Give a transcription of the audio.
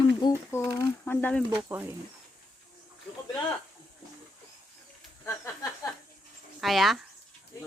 Ang buko. Ang daming buko. Ayun. Yung kabila. Kaya?